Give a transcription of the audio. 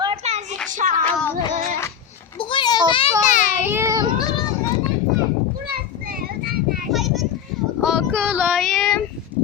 Öğretmen zil çaldı. Bugün özel ders. Okulayım. Durun, özel ders. Burası özel ders. Okulayım.